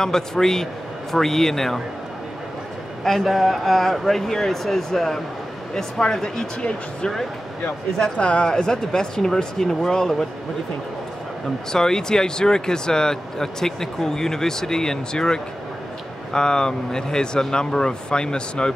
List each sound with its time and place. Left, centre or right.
0.0 s speech: centre
3.0 s speech: centre; by 7.1 s left
8.2 s speech: left
11.7 s speech: centre